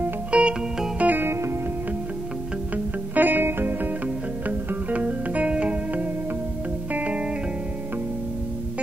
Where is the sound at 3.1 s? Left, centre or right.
Right.